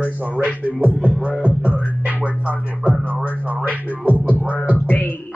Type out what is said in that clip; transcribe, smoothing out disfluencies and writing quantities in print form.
Racks on racks, they move around. If you ain't talking about no racks on racks, they move around. Hey.